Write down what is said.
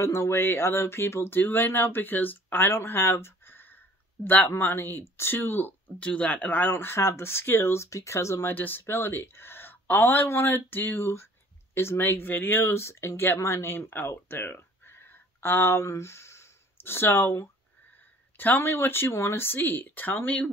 In the way other people do right now, because I don't have that money to do that, and I don't have the skills because of my disability. All I want to do is make videos and get my name out there. So tell me what you want to see. Tell me.